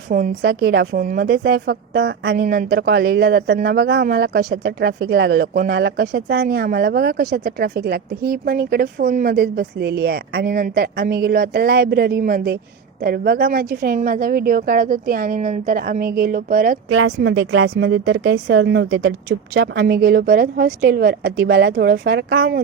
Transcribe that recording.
फोनचा किडा फोनमध्येच आहे फक्त. आणि नंतर कॉलेजला जाताना बघा आम्हाला कशाचं ट्रॅफिक लागलं, कोणाला कशाचं आणि आम्हाला बघा कशाचं ट्रॅफिक लागतं. ही पण इकडे फोनमध्येच बसलेली आहे. आणि नंतर आम्ही गेलो आता लायब्ररीमध्ये. तर बघा, माझी फ्रेंड माझा व्हिडिओ काढत होती. आणि नंतर आम्ही गेलो परत क्लासमध्ये. क्लासमध्ये तर काही सर नव्हते, तर चुपचाप आम्ही गेलो परत हॉस्टेलवर. अतिबाला थोडंफार काम होतं.